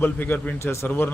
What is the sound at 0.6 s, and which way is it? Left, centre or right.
Speech, left.